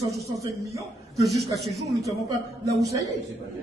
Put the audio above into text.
165 millions que jusqu'à ce jour, nous ne savons pas là où ça y est.